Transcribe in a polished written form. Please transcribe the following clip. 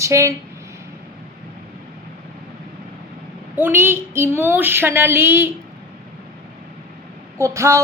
উনি ইমোশনালি কোথাও।